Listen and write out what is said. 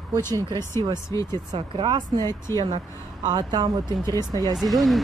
Очень красиво светится красный оттенок, а там вот интересно, я зелененький.